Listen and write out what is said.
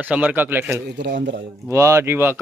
Summer का collection. इधर अंदर आ जाओ। वाह जी वाह।